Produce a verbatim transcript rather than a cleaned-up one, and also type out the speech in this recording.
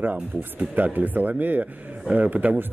Рампу в спектакле «Саломея», потому что